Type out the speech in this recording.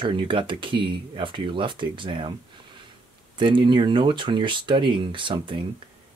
And you got the key after you left the exam, then in your notes when you're studying something,